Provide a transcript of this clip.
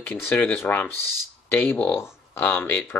Consider this ROM stable. It